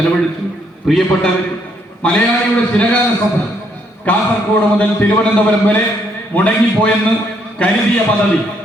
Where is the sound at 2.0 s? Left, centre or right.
Centre.